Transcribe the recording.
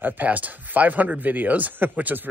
I've passed 500 videos, which is